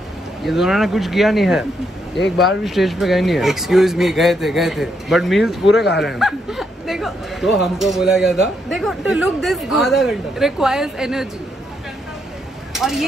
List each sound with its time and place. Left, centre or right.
0.4 s speech: centre
12.7 s speech: centre